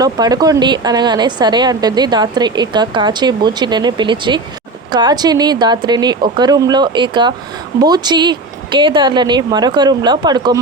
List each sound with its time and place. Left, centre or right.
0.0 s speech: centre